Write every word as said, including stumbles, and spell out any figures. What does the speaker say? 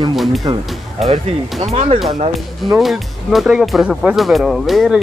Bien bonito, güey. A ver si... No mames, banda. No, no traigo presupuesto, pero verga.